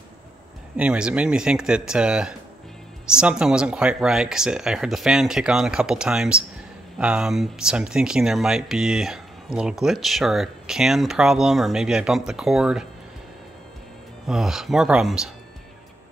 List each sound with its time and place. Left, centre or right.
0.7 s speech: centre
14.2 s speech: centre